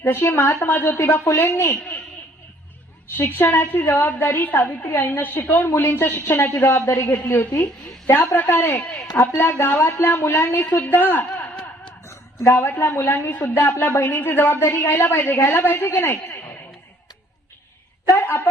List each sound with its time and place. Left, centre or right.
0.0 s a woman's voice: left
0.9 s a woman's voice: left
3.2 s a woman's voice: left
7.1 s a woman's voice: left
7.5 s a woman's voice: left
12.6 s a woman's voice: left
14.6 s a woman's voice: left
18.2 s a woman's voice: left